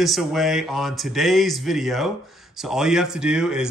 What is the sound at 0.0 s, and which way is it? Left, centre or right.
Speech, centre.